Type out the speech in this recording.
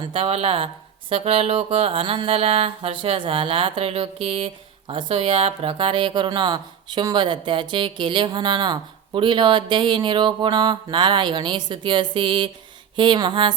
अंतावला. सकळ लोक आनंदाला, हर्ष झाला त्रैलोकी. असो या प्रकारे करून शुंभदैत्याचे केले हनन. पुढील अध्यायी निरूपण. नारायणी स्तुती असी. हे महा.